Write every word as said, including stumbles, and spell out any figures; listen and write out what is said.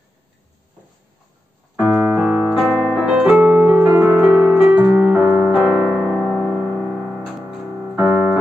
(no speech)